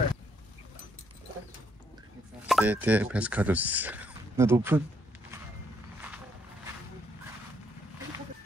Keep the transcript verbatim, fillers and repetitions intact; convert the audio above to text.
Siete Pescados. 나 높은?